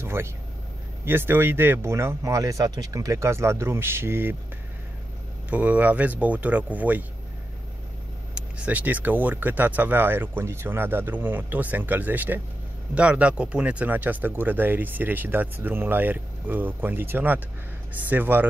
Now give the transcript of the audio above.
Voi. Este o idee bună, mai ales atunci când plecați la drum și aveți băutură cu voi. Să știți că oricât ați avea aer condiționat, dar drumul tot se încălzește. Dar dacă o puneți în această gură de aerisire și dați drumul la aer condiționat, se va